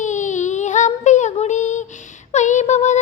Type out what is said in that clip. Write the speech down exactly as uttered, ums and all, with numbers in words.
ಹಂಪಿಯ ಗುಡಿ ವೈಭವದ.